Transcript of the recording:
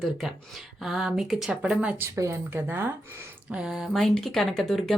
దుర్గ. మీకు చెప్పడం మర్చిపోయాను కదా, మా ఇంటికి కనకదుర్గ.